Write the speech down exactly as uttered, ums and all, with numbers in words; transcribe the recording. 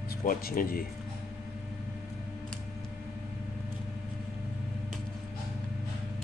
Os potinhos de...